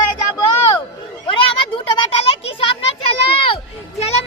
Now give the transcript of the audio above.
হয়ে যাবো। ওরে আমার দুটো বেটালে কি স্বপ্ন ছিল, ছেলে।